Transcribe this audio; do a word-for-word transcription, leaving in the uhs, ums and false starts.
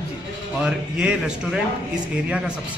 और ये रेस्टोरेंट इस एरिया का सबसे।